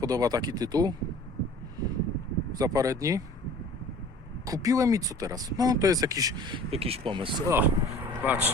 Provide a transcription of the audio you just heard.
Podoba taki tytuł? Za parę dni. Kupiłem i co teraz? No to jest jakiś pomysł. O, patrz.